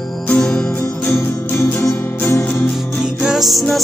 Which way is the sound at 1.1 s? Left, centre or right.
Left.